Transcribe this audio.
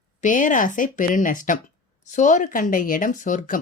பேராசை பெருநஷ்டம். சோறு கண்ட இடம் சொர்க்கம்.